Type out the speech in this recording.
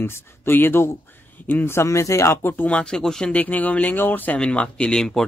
तो ये दो, इन सब में से आपको 2 मार्क्स के क्वेश्चन देखने को मिलेंगे और 7 मार्क्स के लिए इंपॉर्टेंट।